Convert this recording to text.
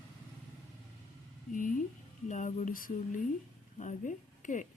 E ಲಾಗುಡಿಸು ಲಿ ಹಾಗೆ K.